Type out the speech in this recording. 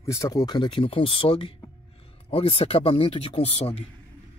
Vou estar colocando aqui no console. Olha esse acabamento de console.